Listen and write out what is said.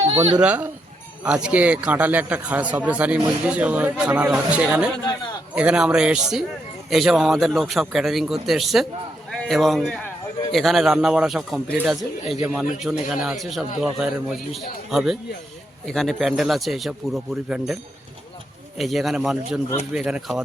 বন্ধুরা, আজকে কাঁঠালে একটা সবরেসানি মজলিস ও খানা হচ্ছে এখানে। এখানে আমরা এসছি, এইসব আমাদের লোক সব ক্যাটারিং করতে এসছে এবং এখানে রান্না বাড়া সব কমপ্লিট আছে। এই যে মানুষজন এখানে আছে, সব দোয়া খয়ের মজলিস হবে। এখানে প্যান্ডেল আছে, এইসব পুরোপুরি প্যান্ডেল। এই যে এখানে মানুষজন বসবে, এখানে খাওয়া।